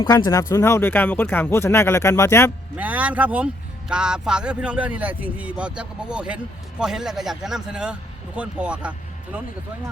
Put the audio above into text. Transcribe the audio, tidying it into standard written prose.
ำคัญสนับสนุนเฮาโดยการมากดขามโฆษณากันแล้วกันบ่าวแจ๊บ แม่นครับผมกาฝากเด้อพี่น้องเด้อนี่แหละสิ่งที่บ่าวแจ๊บกับบ่าวโบเห็น พอเห็นแล้วก็อยากจะนำเสนอทุกคนพอครับถนนนี่ก็สวยงาม